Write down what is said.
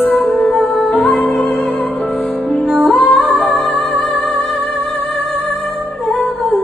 Sunlight, no, I'll never.